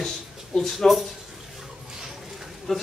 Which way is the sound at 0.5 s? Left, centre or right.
Centre.